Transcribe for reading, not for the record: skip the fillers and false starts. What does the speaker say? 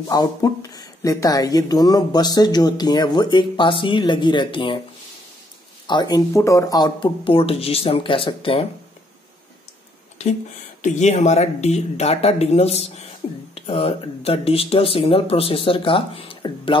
Output लेता है। ये दोनों बसें जो होती हैं वो एक पास ही लगी रहती हैं, और इनपुट और आउटपुट पोर्ट जिसे हम कह सकते हैं। ठीक, तो ये हमारा data signals the digital signal processor का।